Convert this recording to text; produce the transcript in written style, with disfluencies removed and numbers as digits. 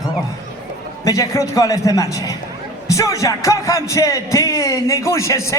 O, bydzie krōtko, ale w temacie. Zuzia, kocham cię, ty nygusie.